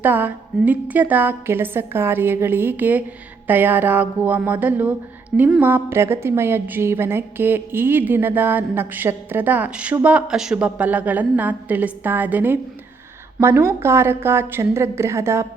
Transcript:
ನಿತ್ಯದ ಕೆಲಸ ಕಾರ್ಯಗಳಿಗೆ ತಯಾರಾಗುವ ಮೊದಲು ನಿಮ್ಮ ಪ್ರಗತಿಮಯ ಜೀವನಕ್ಕೆ ಈ ದಿನದ ನಕ್ಷತ್ರದ ಶುಭ ಅಶುಭ ಫಲಗಳನ್ನು ತಿಳಿಸ್ತಾ ಇದ್ದೇನೆ. ಮನೋಕಾರಕ ಚಂದ್ರಗ್ರಹದ.